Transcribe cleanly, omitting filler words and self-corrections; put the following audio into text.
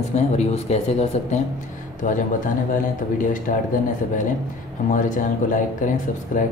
में और यूज़ कैसे कर सकते हैं, तो आज हम बताने वाले हैं। तो वीडियो स्टार्ट करने से पहले हमारे चैनल को लाइक करें, सब्सक्राइब।